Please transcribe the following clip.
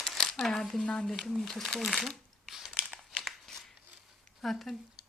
Bayağı dinlendirdim. İyice soğudu. Zaten.